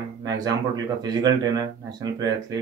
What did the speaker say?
मैं exam portal का physical trainer, national player athlete.